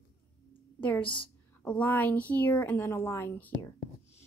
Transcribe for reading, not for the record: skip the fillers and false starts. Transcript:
There's a line here and then a line here.